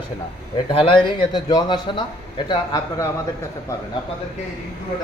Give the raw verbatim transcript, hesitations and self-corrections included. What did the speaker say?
আসে না। এই ঢালাই রিং, এতে জং আসে না। এটা আপনারা আমাদের কাছে পাবেন। আপনাদেরকে এই রিংগুলো।